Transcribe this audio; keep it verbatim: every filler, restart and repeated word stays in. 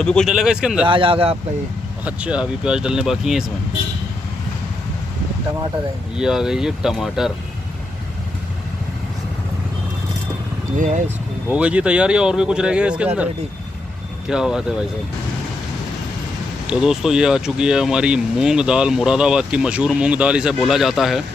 अभी कुछ डलेगा इसके अंदर? प्याज आ गया आपका ये। अच्छा, अभी प्याज डलने बाकी है इसमें। टमाटर है। ये आ गई जी टमाटर। ये है इसको। हो गई जी तैयारी, और भी कुछ रह गया इसके अंदर? क्या बात है भाई साहब। तो दोस्तों ये आ चुकी है हमारी मूंग दाल, मुरादाबाद की मशहूर मूंग दाल इसे बोला जाता है।